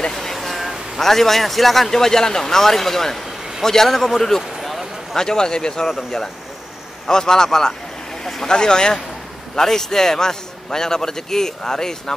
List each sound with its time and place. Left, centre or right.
0.1 s a sound: centre
1.0 s a man's voice: centre
1.9 s a man's voice: centre
4.4 s a sound: centre
5.1 s a man's voice: centre
5.9 s a man's voice: centre
7.1 s a man's voice: left
9.6 s a man's voice: centre